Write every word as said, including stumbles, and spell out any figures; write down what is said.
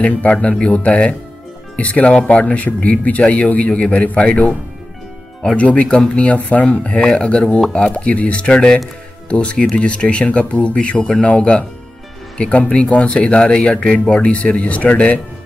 Partner भी होता है। इसके अलावा पार्टनरशिप डीड भी चाहिए होगी जो कि वेरीफाइड हो, और जो भी कंपनी या फर्म है अगर वो आपकी रजिस्टर्ड है तो उसकी रजिस्ट्रेशन का प्रूफ भी शो करना होगा कि कंपनी कौन से इदारे या ट्रेड बॉडी से रजिस्टर्ड है।